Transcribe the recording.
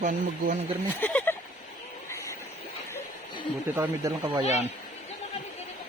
Paano magawa ng garni? Buti tayo may dalang kawayan.